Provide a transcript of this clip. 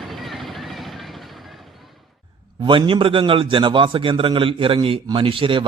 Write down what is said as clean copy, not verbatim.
വന്യമൃഗങ്ങൾ ജനവാസ കേന്ദ്രങ്ങളിൽ ഇറങ്ങി മനുഷ്യരെ